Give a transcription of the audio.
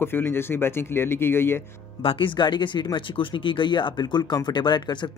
Fuel injection की batching clearly की गई है। बाकी इस गाड़ी के सीट में अच्छी कुशनिंग की गई है, आप बिल्कुल कंफर्टेबल राइड कर सकते।